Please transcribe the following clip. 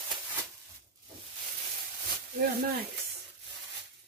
Real nice.